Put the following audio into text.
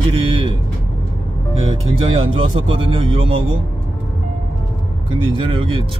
길이 예, 굉장히 안 좋았었거든요. 위험하고. 근데 이제는 여기.